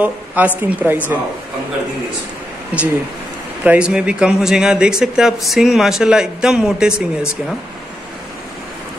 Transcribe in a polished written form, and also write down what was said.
Asking price है। हाँ, कम कर देंगे इसमें। जी, प्राइस में भी कम हो जाएगा। देख सकते हैं आप सिंग माशाल्लाह एकदम मोटे सिंग है इसके। हाँ।